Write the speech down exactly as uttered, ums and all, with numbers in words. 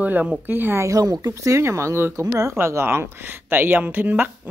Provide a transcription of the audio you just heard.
Là một ký hai hơn một chút xíu nha mọi người, cũng rất là gọn. Tại dòng Thinh Bắc.